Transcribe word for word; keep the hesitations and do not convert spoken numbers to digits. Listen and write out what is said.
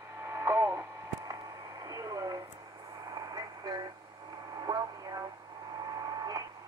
Golf, Kilo, Victor, Romeo, Yankee.